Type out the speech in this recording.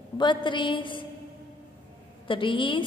32, 30.